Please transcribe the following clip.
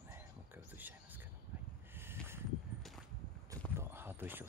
ね、もう一回映しちゃいますけど、はい、ちょっとハート衣装。